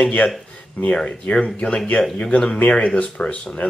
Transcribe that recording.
Get married. You're gonna marry this person. And